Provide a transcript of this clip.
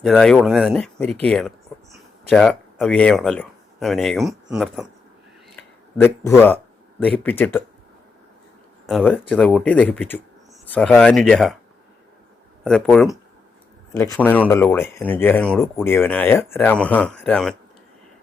ജടായു ഉടനെ തന്നെ മരിക്കുകയാണ്. ച അവ്യയമാണല്ലോ, അവനെയും എന്നർത്ഥം. ദഗ്ധ്വ ദഹിപ്പിച്ചിട്ട്, അത് ചിതകൂട്ടി ദഹിപ്പിച്ചു. സഹാനുജ, അതെപ്പോഴും ലക്ഷ്മണനുണ്ടല്ലോ കൂടെ, അനുജഹനോട് കൂടിയവനായ രാമ രാമൻ.